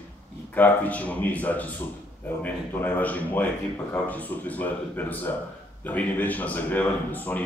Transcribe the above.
I kakvi ćemo mi izaći sutra. Evo, meni je to najvažnije, moja ekipa kako će sutra izgledati od 5 do 7. Da vidim već na zagrevanju da su oni.